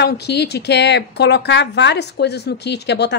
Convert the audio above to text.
Um kit, quer colocar várias coisas no kit, quer botar